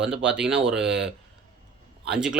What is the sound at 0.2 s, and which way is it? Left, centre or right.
Speech, centre.